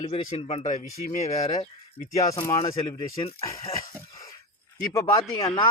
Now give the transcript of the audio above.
Celebration பண்ணுற விஷயமே வேறு, வித்தியாசமான செலிப்ரேஷன். இப்போ பார்த்தீங்கன்னா.